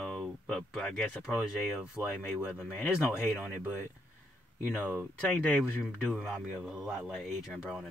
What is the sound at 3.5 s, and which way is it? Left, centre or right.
Speech, left.